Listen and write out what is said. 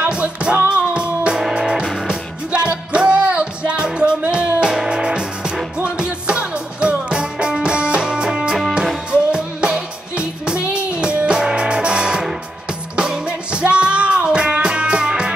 I was born. You got a girl child coming, gonna be a son of a gun. Gonna make these men scream and shout.